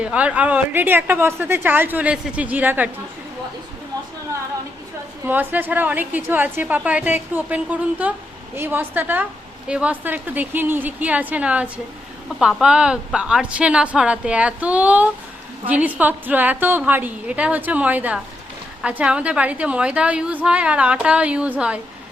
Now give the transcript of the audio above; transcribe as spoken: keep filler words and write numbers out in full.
আর আর already একটা বস্তাতে চাল চলে এসেছে, জিরাকাঠি। মশলা ছাড়া অনেক কিছু আছে। পাপা, এটা একটু ওপেন করুন তো এই বস্তাটা। এই বস্তাটা একটু দেখিয়ে নিই যে কি আছে না আছে। ও পাপা পারছে না সরাতে, এত জিনিসপত্র, এত ভারী। এটা হচ্ছে ময়দা। আচ্ছা, আমাদের বাড়িতে ময়দাও ইউজ হয় আর আটাও ইউজ হয়।